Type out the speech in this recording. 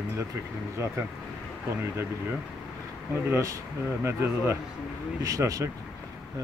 Milletvekilimiz zaten konuyu da biliyor. Bunu biraz medyada da işlersek.